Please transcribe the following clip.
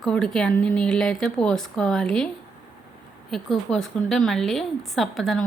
ఉడికే అన్ని నీళ్ళు అయితే పోసుకోవాలి. ఎక్కువ పోసుకుంటే మళ్ళీ సప్పదనం.